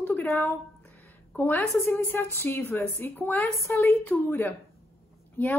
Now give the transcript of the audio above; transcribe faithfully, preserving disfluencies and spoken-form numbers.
Grau, com essas iniciativas e com essa leitura. E é